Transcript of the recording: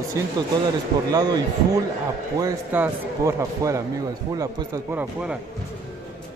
$200 por lado y full apuestas por afuera, amigos, full apuestas por afuera.